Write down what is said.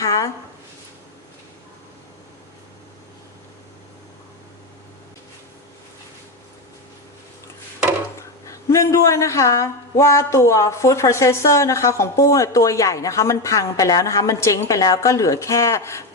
เนื่องด้วยนะคะว่าตัว Food Processor นะคะของปู้ตัวใหญ่นะคะ มันพังไปแล้วนะคะ มันเจ๊งไปแล้วก็เหลือแค่